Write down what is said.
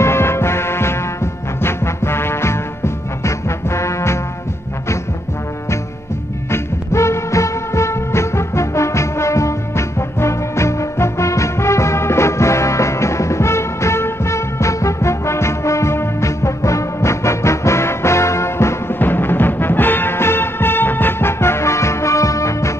(no speech)